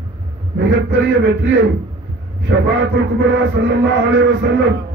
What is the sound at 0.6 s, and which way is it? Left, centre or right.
Music, right.